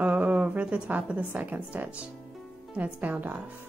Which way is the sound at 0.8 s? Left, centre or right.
Right.